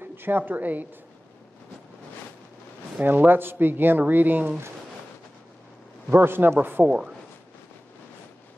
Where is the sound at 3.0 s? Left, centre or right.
Right.